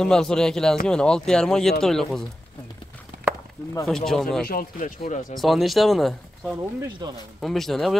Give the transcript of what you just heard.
Dumbal so'ragan akalarimizga mana 6,5 oy, 7 oylik qo'zi. Jonivor. 5-6 kilo chiqaveradi. Soni nechta buni? Soni 15 dona. 15 dona. Bu.